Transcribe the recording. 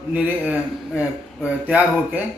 तैयार होके।